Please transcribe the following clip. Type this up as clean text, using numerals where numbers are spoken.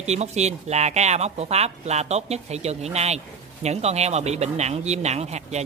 Chimoxin là cái amox của Pháp là tốt nhất thị trường hiện nay. Những con heo mà bị bệnh nặng, viêm nặng hoặc và.